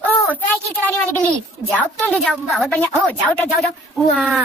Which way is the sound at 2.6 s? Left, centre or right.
Left.